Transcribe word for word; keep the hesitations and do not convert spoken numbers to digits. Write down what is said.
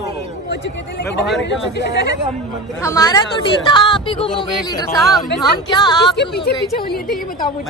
हो चुके थे लेकिन हमारा तो ठीक था, आप ही गुम हो गए लीडर साहब। हम क्या आप किसके पीछे पीछे हो लिए थे ये बताओ मुझे।